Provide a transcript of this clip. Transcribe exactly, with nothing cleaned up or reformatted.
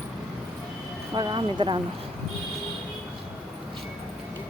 बघा, आम्ही तर आलो.